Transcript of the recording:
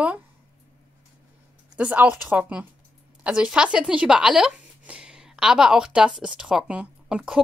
Das ist auch trocken. Also ich fasse jetzt nicht über alle, aber auch das ist trocken. Und guck.